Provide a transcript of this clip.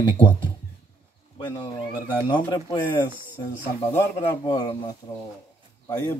M4. Bueno, ¿verdad? El nombre, pues, El Salvador, ¿verdad? Por nuestro país.